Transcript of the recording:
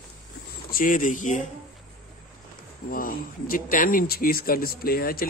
ये देखिए, वाह, ये 10 इंच की इसका डिस्प्ले है। चलिए।